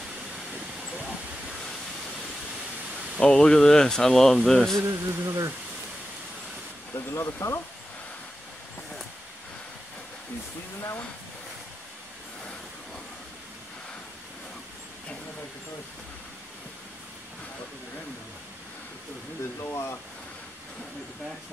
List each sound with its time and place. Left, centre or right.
3.2 s speech: centre
4.8 s speech: right
7.0 s speech: left
19.6 s speech: left